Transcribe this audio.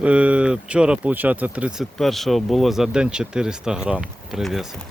Вчора, виходить, 31-го було за день 400 грам привесу.